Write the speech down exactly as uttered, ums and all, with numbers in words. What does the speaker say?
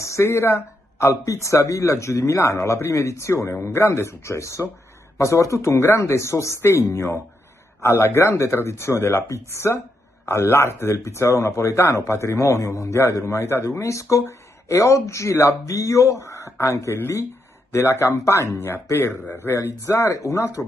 Sera al Pizza Village di Milano, alla prima edizione, un grande successo, ma soprattutto un grande sostegno alla grande tradizione della pizza, all'arte del pizzaiolo napoletano, patrimonio mondiale dell'umanità dell'UNESCO, e oggi l'avvio anche lì della campagna per realizzare un altro